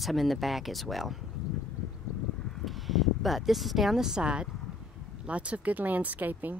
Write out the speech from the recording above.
Some in the back as well. But this is down the side. Lots of good landscaping.